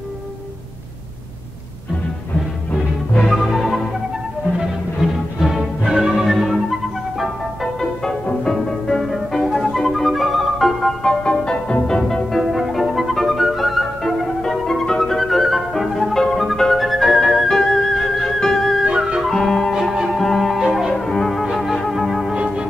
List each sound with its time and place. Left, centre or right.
3.3 s music: centre
5.0 s music: centre
8.5 s music: centre
12.0 s music: centre
18.9 s flute: centre
19.3 s music: centre
20.9 s music: centre
22.3 s music: centre